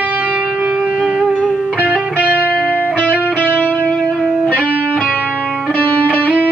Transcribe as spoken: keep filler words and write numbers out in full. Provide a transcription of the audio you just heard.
(no speech)